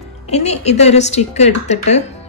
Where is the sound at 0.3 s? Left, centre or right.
Centre.